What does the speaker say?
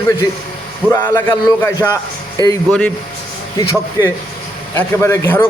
বেশি পুরো এলাকার লোক আইসা এই গরিব কৃষককে একেবারে ঘেরো।